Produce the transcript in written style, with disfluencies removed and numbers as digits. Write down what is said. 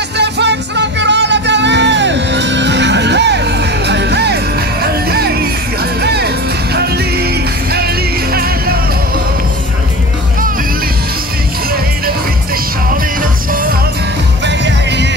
Beste Volksrock'n'Roller der Welt! Hey, hey, hey, hey, halli, hallo. Lipstick Lady, bitte schau mich nicht so an.